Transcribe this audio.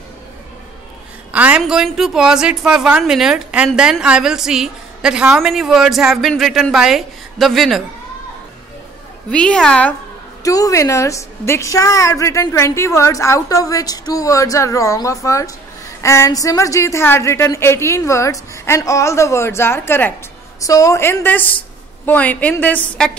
I am going to pause it for 1 minute and then I will see that how many words have been written by the winner. We have two winners. Diksha had written 20 words, out of which 2 words are wrong of hers, and Simarjeet had written 18 words and all the words are correct. So in this poem, in this activity,